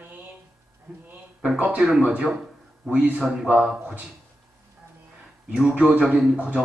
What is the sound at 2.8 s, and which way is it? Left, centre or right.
A man's voice, centre.